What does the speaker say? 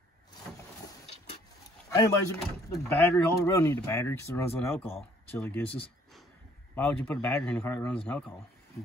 Anyways, the battery holder, we don't need a battery because it runs on alcohol. Chili gooses. Why would you put a battery in a car that runs on alcohol?